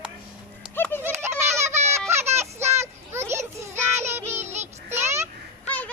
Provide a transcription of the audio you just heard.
Hepinize merhaba arkadaşlar. Bugün sizlerle birlikte.